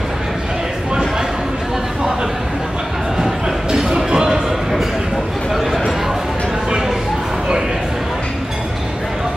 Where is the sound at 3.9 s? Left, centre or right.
Right.